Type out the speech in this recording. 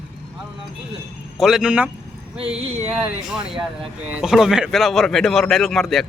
મારું નામ શું છે? કોલેજનું નામ? ભાઈ, ઈ યાર, એ કોણ યાદ રાખે? ઓલો પેલા ઉપર મેડમ મારો ડાયલોગ માર દે.